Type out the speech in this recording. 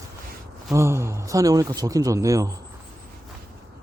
아, 산에 오니까 좋긴 좋네요.